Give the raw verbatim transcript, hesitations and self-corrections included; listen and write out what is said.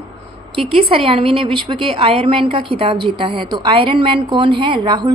कि किस हरियाणवी ने विश्व के आयरनमैन का खिताब जीता है? तो आयरन मैन कौन है? राहुल।